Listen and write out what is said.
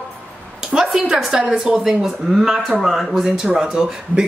What seemed to have started this whole thing was Matterhorn was in Toronto.